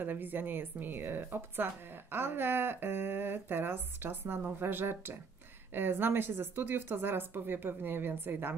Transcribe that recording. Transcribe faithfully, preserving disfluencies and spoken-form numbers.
Telewizja nie jest mi obca, ale teraz czas na nowe rzeczy. Znamy się ze studiów, to zaraz powie pewnie więcej Damian.